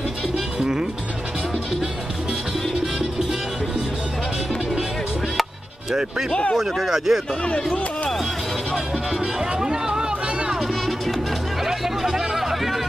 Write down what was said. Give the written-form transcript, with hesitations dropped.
Qué pipo, coño, qué galleta.